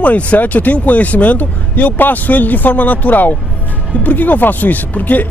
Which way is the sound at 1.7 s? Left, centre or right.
Left.